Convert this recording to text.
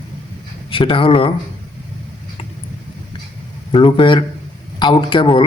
সেটা হলো লুপের আউট কেবল।